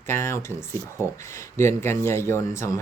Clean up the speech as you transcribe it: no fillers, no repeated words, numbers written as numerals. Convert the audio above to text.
9 ถึง 16 เดือนกันยายน